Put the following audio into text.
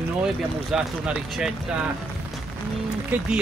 Noi abbiamo usato una ricetta, che dire,